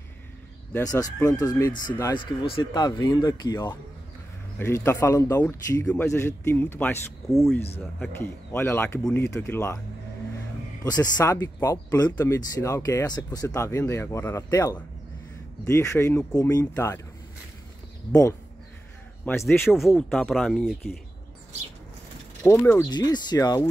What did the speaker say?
Dessas plantas medicinais que você tá vendo aqui, ó. A gente tá falando da urtiga, mas a gente tem muito mais coisa aqui. Olha lá que bonito aquilo lá. Você sabe qual planta medicinal que é essa que você tá vendo aí agora na tela? Deixa aí no comentário. Bom, mas deixa eu voltar para mim aqui. Como eu disse, a